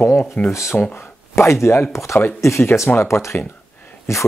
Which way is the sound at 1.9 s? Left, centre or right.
Left.